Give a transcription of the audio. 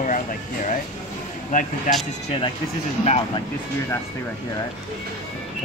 Around like here, right? Like that's his chin, like this is his mouth, like this weird ass thing right here, right?